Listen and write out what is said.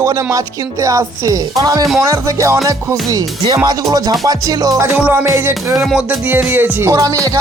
দোকানে মাছ কিনতে আসছে। কারণ আমি মনের থেকে অনেক খুশি। যে মাছগুলো ঝাঁপাচ্ছিল মাছগুলো আমি এই যে ট্রেনের মধ্যে দিয়ে দিয়েছি। আমি এখান।